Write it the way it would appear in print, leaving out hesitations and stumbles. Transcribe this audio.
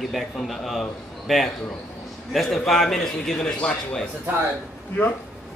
Get back from the bathroom. Less than 5 minutes, we're giving this watch away. It's the time. Yep.